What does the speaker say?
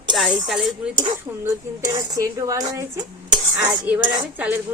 আর এই চালের গুঁড়ি থেকে সুন্দর কিন্তু একটা সেন্টও বার হয়েছে। আর এবার আমি চালের গুঁড়ি।